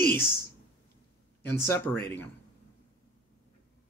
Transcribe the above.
Peace and separating them.